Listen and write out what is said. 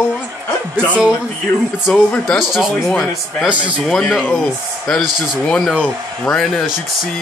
It's over. You. It's over. That's just one. That's just 1-0. That is just 1-0. Right now, as you can see,